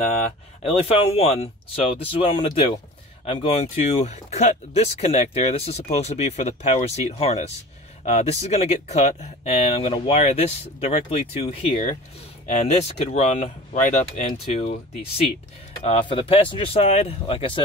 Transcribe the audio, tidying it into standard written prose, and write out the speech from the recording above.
I only found one, so this is what I'm going to do. I'm going to cut this connector. This is supposed to be for the power seat harness. This is going to get cut, and I'm going to wire this directly to here, and this could run right up into the seat. For the passenger side, like I said,